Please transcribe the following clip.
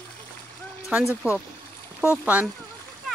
Tons of pool fun.